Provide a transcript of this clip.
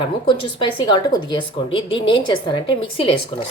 కొంచెం స్పైసీ కావాలంటే కొద్దిగా వేసుకోండి. దీన్ని ఏం చేస్తానంటే మిక్సీలో వేసుకుని.